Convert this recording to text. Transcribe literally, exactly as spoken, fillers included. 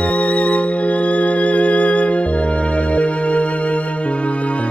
(no speech)